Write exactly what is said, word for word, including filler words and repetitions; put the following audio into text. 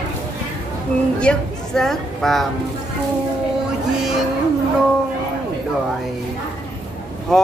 Giấc xác phàm phu duyên non đòi.